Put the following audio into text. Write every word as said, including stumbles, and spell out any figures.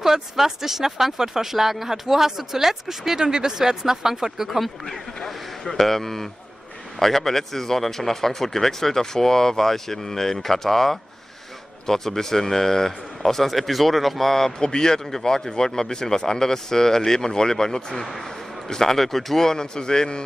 Kurz, was dich nach Frankfurt verschlagen hat. Wo hast du zuletzt gespielt und wie bist du jetzt nach Frankfurt gekommen? Ähm, ich habe ja letzte Saison dann schon nach Frankfurt gewechselt. Davor war ich in, in Katar. Dort so ein bisschen äh, Auslandsepisode nochmal probiert und gewagt. Wir wollten mal ein bisschen was anderes äh, erleben und Volleyball nutzen. Ein bisschen andere Kulturen und zu sehen.